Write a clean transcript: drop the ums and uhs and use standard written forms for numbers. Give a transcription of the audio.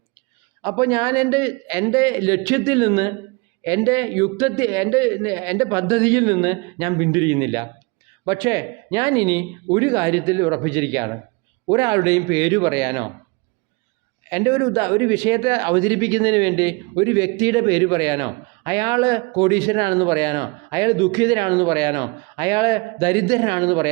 അപ്പോൾ ഞാൻ എന്റെ ലക്ഷ്യത്തിൽ നിന്ന്, എന്റെ യുക്തത്തിൽ, എന്റെ പദ്ധതിയിൽ നിന്ന് ഞാൻ പിന്തിരിയുന്നില്ല. പക്ഷേ ഞാൻ ഇനി ഒരു കാര്യത്തിൽ ഉറപ്പിച്ചിരിക്കുകയാണ്, ഒരാളുടെയും പേര് പറയാനോ എന്റെ ഒരു വിഷയത്തെ അവതരിപ്പിക്കുന്നതിന് വേണ്ടി ഒരു വ്യക്തിയുടെ പേര് പറയാനോ, അയാൾ കോടീശ്വരനാണെന്ന് പറയാനോ, അയാൾ ദുഃഖിതനാണെന്ന് പറയാനോ, അയാൾ ദരിദ്രനാണെന്ന് പറയാനോ.